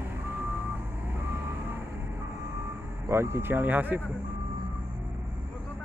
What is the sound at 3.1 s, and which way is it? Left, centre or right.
Speech, right.